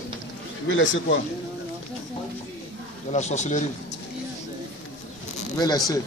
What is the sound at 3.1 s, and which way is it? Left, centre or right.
Speech, left.